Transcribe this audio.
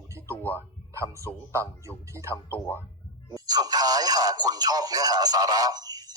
ที่ตัว ทำสูงต่ำอยู่ที่ทำตัว สุดท้ายหากคุณชอบเนื้อหาสาระ